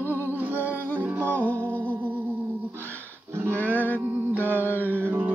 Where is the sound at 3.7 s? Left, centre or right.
Left.